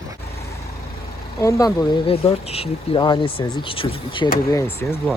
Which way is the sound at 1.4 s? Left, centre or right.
Centre.